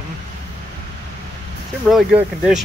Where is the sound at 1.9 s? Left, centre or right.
Centre.